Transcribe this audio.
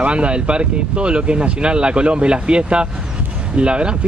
Banda del Parque, todo lo que es Nacional, la Colombia, la fiesta, la gran fiesta.